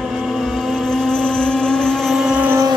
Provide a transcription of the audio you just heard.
(no speech)